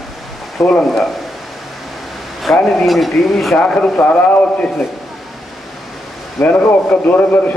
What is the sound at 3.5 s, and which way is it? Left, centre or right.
A man's voice, centre.